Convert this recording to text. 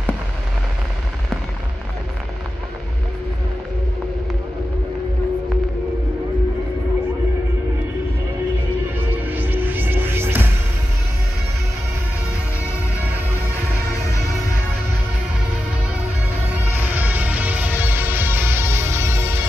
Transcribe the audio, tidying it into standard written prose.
(no speech)